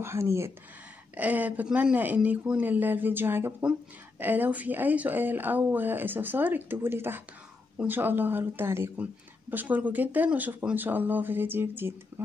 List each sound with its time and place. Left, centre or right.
0.0 s speech: right
1.1 s speech: right